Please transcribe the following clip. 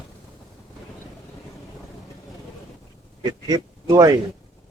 ปิดคลิปด้วย